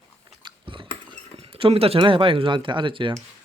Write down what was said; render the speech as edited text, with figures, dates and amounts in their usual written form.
좀 이따 전화해봐, 형수한테. 알았지?